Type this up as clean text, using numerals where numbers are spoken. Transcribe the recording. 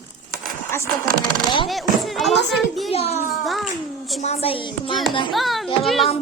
Aç bakalım Emre. Ve uçurumdan bir cüzdan çıktı. Kumanda iyi kumanda. Cüzdan, Yaralandı.